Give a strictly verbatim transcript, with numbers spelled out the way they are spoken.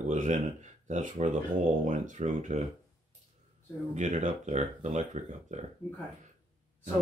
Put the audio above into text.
Was in it. That's where the hole went through to To, get it up there, the electric up there. Okay.